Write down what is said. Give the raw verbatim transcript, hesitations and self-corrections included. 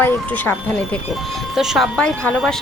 একটু সাবধানে থেকো। তো সবাই ভালোবাসা।